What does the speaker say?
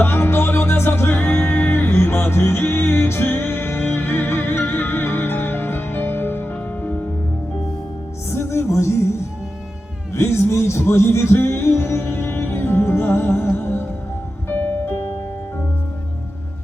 Та долю не затримати нічим. Сини мої, візьміть мої вітрила.